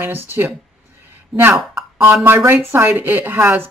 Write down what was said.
2. Now, on my right side, it has